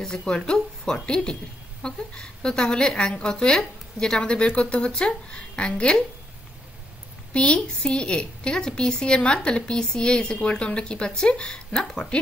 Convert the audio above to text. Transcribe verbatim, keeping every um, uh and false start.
Is equal to forty degree, okay? তো তাহলে অতএব যেটা আমাদের বের করতে হচ্ছে অ্যাঙ্গেল পিসিএ, ঠিক আছে? পিসি এর মান, তাহলে P C A is equal to আমরা কি পাচ্ছি না ফর্টি।